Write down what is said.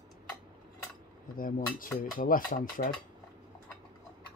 I then want to, it's a left hand thread.